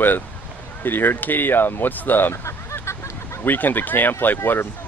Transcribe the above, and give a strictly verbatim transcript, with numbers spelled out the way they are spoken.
With Katie Hurd. Katie, um, what's the weekend to camp like? What are